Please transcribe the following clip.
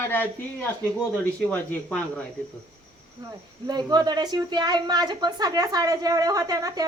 साड्या आहे ती असली गोधडी शिवाजी एक पांघरा आहे तिथं. होय. लय गोदड्या शिवते आई. माझ्या पण सगळ्या साड्या जेवढ्या होत्या ना त्या.